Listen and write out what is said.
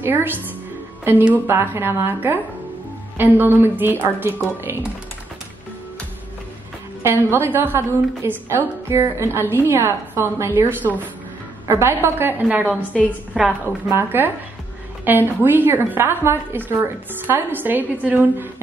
Eerst een nieuwe pagina maken en dan noem ik die artikel 1. En wat ik dan ga doen is elke keer een alinea van mijn leerstof erbij pakken en daar dan steeds vragen over maken. En hoe je hier een vraag maakt is door het schuine streepje te doen.